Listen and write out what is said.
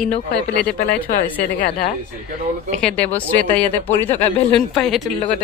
খুৱাই পেলাই এতিয়া পেলাই থোৱা হৈছে এনেকৈ আধা। এখেত দেৱশ্ৰী এটা ইয়াতে পৰি থকা বেলুন পাই সেইটোৰ লগত।